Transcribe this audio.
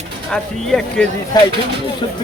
আশি 1 KG size.